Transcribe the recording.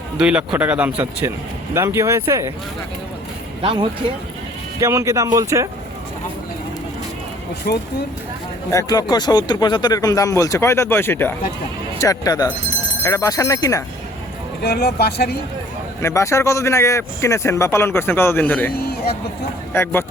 2 লক্ষ টাকা দাম চাচ্ছেন। দাম কি হয়েছে? দাম হচ্ছে। কেমন কি দাম বলছে? 70। 1 লক্ষ 70-75 এরকম দাম বলছে। কয় দাঁত বয়স এটা? চারটা। চারটা দাঁত। এটা বাসার নাকি না? এটা হলো বাসারি। মানে বাসার কতদিন আগে কিনেছেন বা পালন করছেন কতদিন ধরে? এই এক বছর। এক বছর।